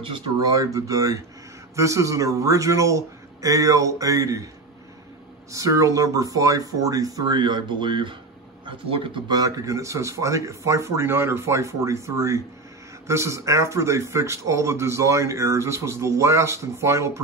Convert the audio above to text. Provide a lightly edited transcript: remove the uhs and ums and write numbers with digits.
Just arrived today. This is an original AL80, serial number 543, I believe. I have to look at the back again. It says, I think 549 or 543. This is after they fixed all the design errors. This was the last and final